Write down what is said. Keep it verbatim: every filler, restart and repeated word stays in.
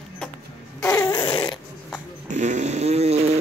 (no speech)